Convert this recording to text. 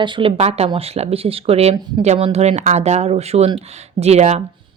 আসলে বাটা মশলা, বিশেষ করে যেমন ধরেন আদা, রসুন, জিরা।